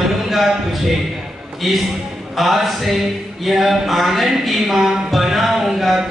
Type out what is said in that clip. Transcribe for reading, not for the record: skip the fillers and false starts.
मानूंगा तुझे, इस आज से यह आंगन की माँ बनाऊंगा।